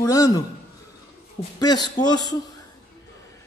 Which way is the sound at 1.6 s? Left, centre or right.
Centre.